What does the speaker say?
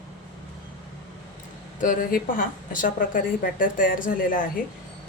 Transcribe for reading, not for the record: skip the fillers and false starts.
तर हे पहा, अशा प्रकारे हे बॅटर तयार झालेलं आहे.